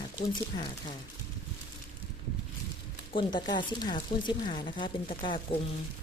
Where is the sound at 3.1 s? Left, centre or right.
Centre.